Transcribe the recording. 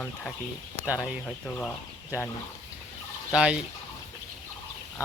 থাকি তারাই হয়তো বা জানি। তাই।